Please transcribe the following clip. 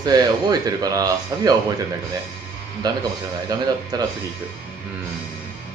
覚えてるかな。サビは覚えてるんだけどね。ダメかもしれない。ダメだったら次行く。うん。